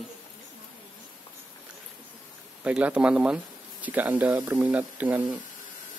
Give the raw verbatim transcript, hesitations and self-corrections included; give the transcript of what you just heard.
Baiklah teman-teman, jika Anda berminat dengan